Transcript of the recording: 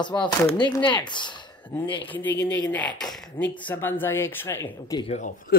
Das war's für Nick Nacks. Nick, Nick, Nick, Nick. Nick, Sabansa, Schrecken. Okay, ich hör auf.